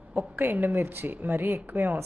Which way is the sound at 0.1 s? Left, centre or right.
Right.